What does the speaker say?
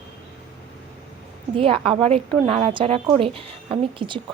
দিয়ে আবার একটু নাড়াচাড়া করে আমি কিছুক্ষণ।